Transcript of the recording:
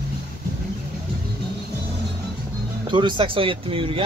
487 ming yurgan.